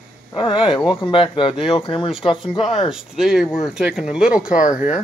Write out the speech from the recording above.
Alright, welcome back to Dale Kramer's Custom Cars. Today we're taking a little car here.